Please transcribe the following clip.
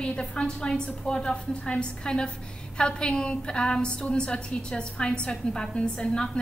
Be the frontline support, oftentimes kind of helping students or teachers find certain buttons and not